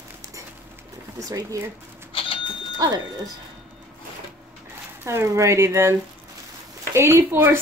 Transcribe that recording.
Put this right here. Oh, there it is. Alrighty then. 84